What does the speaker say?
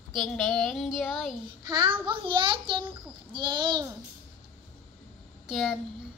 Chèn đèn dơi. Không, con dế trên cục vàng. Trên.